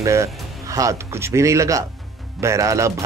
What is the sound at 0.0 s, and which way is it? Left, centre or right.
Speech, right.